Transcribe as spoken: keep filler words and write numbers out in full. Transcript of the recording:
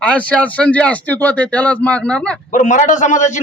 आज शासन जे अस्तित्वात आहे त्यालाच मागणार ना. बरं, मराठा समाजाची.